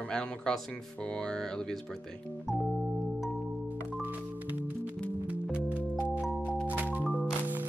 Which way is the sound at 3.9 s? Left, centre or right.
Right.